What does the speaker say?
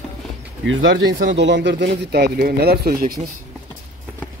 Yüzlerce insanı dolandırdığınız iddia ediliyor. Neler söyleyeceksiniz?